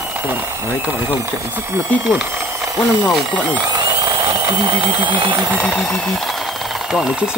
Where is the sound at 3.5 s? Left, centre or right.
Right.